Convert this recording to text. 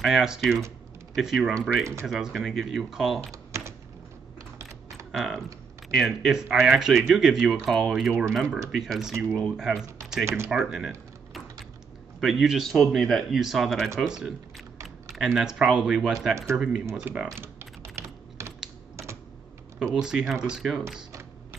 I asked you if you were on break because I was going to give you a call. And if I actually do give you a call, you'll remember because you will have taken part in it. But you just told me that you saw that I posted. And that's probably what that Kirby meme was about. But we'll see how this goes.